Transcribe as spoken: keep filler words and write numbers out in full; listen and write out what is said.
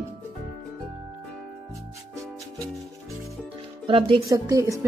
और आप देख सकते हैं इसमें।